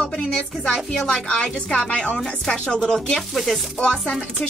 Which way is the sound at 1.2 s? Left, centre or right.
Left.